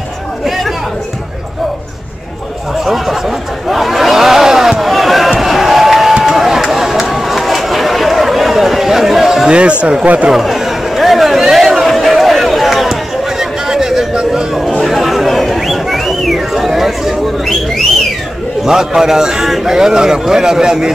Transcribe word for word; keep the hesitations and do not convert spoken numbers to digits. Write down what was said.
Pasó, pasó. diez al cuatro. Más para, para afuera, vean.